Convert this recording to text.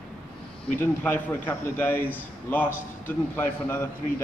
We didn't play for a couple of days, lost, didn't play for another 3 days.